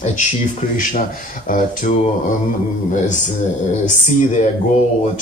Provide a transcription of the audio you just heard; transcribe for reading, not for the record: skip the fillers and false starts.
Achieve Krishna, to see their goal.